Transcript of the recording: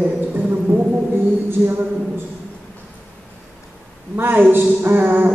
De Pernambuco e de Alagoas. Mas